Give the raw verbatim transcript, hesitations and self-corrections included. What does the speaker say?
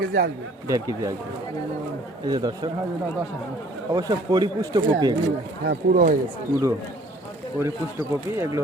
KG আসবে। দেড় KG আসবে। এই যে দর্শক, হ্যাঁ, দশ। অবশ্য পরিপুষ্ট কপি এগুলো। হ্যাঁ, পুরো হয়ে গেছে। পুরো পরিপুষ্ট কপি এগুলো।